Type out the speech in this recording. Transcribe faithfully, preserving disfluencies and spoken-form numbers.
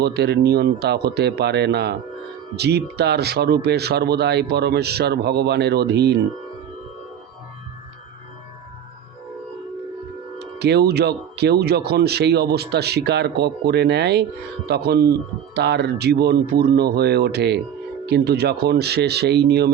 জগতের নিয়ন্তা হতে পারে না। জীব তার স্বরূপে সর্বদাই পরমেশ্বর ভগবানের অধীন। কেউ কেউ যখন সেই অবস্থা স্বীকার করে নেয়, তখন তার জীবন পূর্ণ হয়ে ওঠে। কিন্তু যখন সে সেই নিয়মে।